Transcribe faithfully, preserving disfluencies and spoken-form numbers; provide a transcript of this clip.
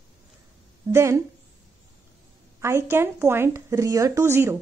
Then I can point rear to zero.